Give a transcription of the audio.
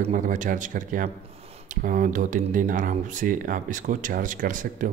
एक मरतबा चार्ज करके आप 2-3 दिन आराम से आप इसको चार्ज कर सकते हो।